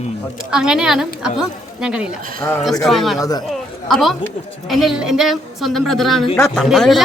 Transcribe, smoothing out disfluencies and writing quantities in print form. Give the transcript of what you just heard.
അങ്ങനെയാണ്. അപ്പൊ ഞാൻ കഴിയില്ല, സ്ട്രോങ് ആണ്. അപ്പൊ എന്റെ സ്വന്തം ബ്രദറാണ്. എന്റെ എല്ലാ.